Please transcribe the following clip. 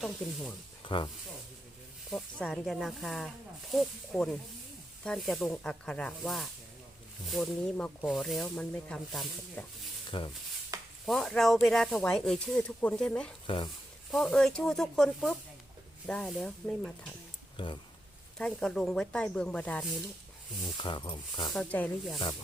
ต้องเป็นห่วง ครับ เพราะสารยานาคาทุกคนท่านจะลงอักขระว่า คนนี้มาขอแล้วมันไม่ทำตามสัจจะ ครับ เพราะเราเวลาถวายเอ่ยชื่อทุกคนใช่ไหม ครับ พอเอ่ยชื่อทุกคนปุ๊บได้แล้วไม่มาท ครับ ำท่านก็ลงไว้ใต้เบืองบาดาลไงลูก ครับผมครับ เข้าใจหรือยัง ครับ